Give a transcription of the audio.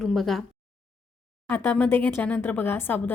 बघा. हातामध्ये घेतल्यानंतर बघा साबुदाणा.